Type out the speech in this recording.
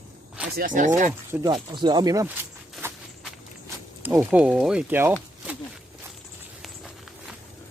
เสือเสือ โอ้ เสือ สุดยอด เอาเสือเอาหมีน้ำโอ้โหแจ๋ว